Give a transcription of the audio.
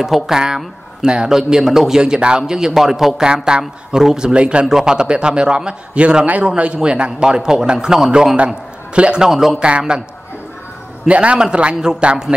ភោគកាមណា ដូចមានមនុស្សយើងជាដើមអញ្ចឹង យើងបរិភោគកាមតាមរូប សម្លេង ក្លិន រស ផតពៈ ធម្មរម្មណ៍។ យើងរងថ្ងៃរស់នៅជាមួយអាហ្នឹង បរិភោគអាហ្នឹង ក្នុងអន្លង់ហ្នឹង ធ្លាក់ក្នុងអន្លង់កាមហ្នឹង។ អ្នកណាមិនស្រឡាញ់រូបតាមភ្នែក?